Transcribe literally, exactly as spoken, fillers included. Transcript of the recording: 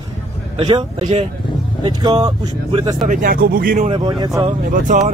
Takže jo, takže teďko už budete stavět nějakou buginu nebo něco, nebo co?